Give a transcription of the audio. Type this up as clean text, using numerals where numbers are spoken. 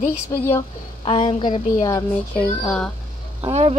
This video, I'm gonna be making I'm gonna be